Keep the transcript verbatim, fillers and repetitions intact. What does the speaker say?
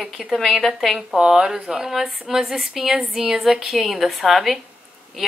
Aqui também ainda tem poros, ó. Tem umas, umas espinhazinhas aqui ainda, sabe? E